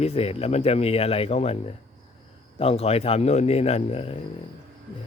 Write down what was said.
พิเศษแล้วมันจะมีอะไรของมัน ต้องคอยทำโน่นนี่นั่น